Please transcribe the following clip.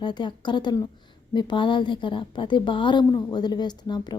ప్రతి అక్కరతలను మీ పాదాల దగ్గర ప్రతి భారమును వదిలివేస్తున్నాం ప్రభు.